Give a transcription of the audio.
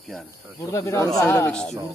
Yani. Burada biraz Onu söylemek istiyorum.